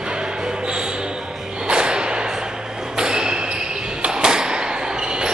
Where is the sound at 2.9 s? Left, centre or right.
Centre.